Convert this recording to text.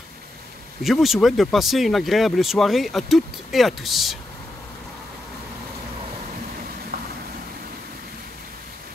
Je vous souhaite de passer une agréable soirée à toutes et à tous.